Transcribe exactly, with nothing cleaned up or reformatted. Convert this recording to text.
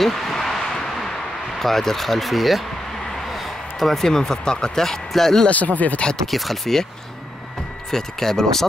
القاعدة الخلفية طبعا في منفذ طاقة تحت، لا للأسف ما فيها فتحة تكييف خلفية، فيها تكاية بالوسط.